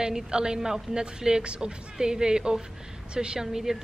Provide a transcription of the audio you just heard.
Niet alleen maar op Netflix of tv of social media.